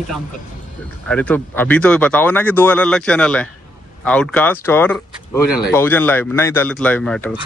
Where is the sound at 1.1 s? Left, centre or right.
Centre.